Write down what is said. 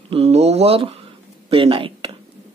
Lower Pennine.